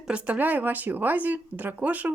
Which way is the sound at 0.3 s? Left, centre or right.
Right.